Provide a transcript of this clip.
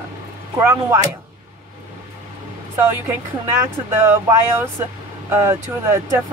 ground wire. So you can connect the wires to the